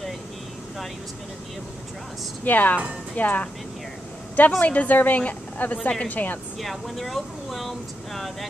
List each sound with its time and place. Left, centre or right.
2.4 s a woman's voice: left
4.6 s a woman's voice: left
6.6 s speech: centre